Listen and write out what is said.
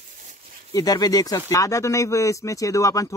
इधर पे देख सकते हैं, ज्यादा तो नहीं इसमें छेद हुआ, अपन।